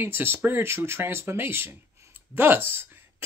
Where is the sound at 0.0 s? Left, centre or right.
Right.